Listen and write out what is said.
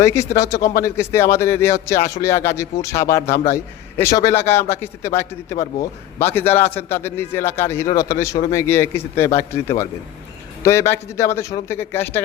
এই কিস্তিটা হচ্ছে কোম্পানির কিস্তি। আমাদের এরিয়া হচ্ছে আশুলিয়া, গাজীপুর, সাভার, ধামরাই, এসব এলাকায় আমরা কিস্তিতে বাইকটি দিতে পারবো। বাকি যারা আছেন তাদের নিজ এলাকার হিরো রতনের শোরুমে গিয়ে কিস্তিতে বাইকটি দিতে পারবেন। তো এই বাইকটি যদি আমাদের শোরুম থেকে ক্যাশ টাকা